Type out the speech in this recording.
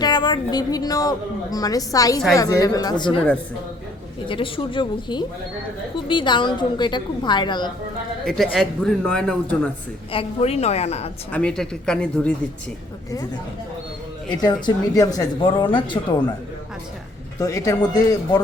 এটার আবার বিভিন্ন মানে সাইজ সাইজের ওজনের আছে। এই যেটা সূর্যমুখী, খুবই দারুণ ঝুমকা, এটা খুব ভাইরাল। এটা 1 ভরি 9 আনা ওজন আছে। 1 ভরি 9 আনা, আচ্ছা। আমি এটা একটা কানে ধরিয়ে দিচ্ছি, এই যে দেখেন, এটা হচ্ছে মিডিয়াম সাইজ, বড় না ছোট না। আচ্ছা। তো এটার মধ্যে বড়।